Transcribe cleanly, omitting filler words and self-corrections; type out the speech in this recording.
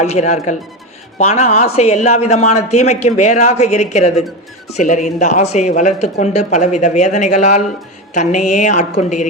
வாழ்கிறார்கள். பண ஆசை எல்லா விதமான தீமைக்கும் வேறாக இருக்கிறது. சிலர் இந்த ஆசையை வளர்த்து கொண்டு பலவித வேதனைகளால் தன்னையே ஆட்கொண்டு.